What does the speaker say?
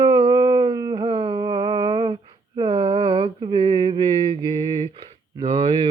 হাওয়া লাগবে বেগে। নয়।